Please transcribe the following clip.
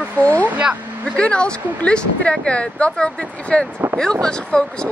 Vol. Ja. We kunnen als conclusie trekken dat er op dit event heel veel is gefocust.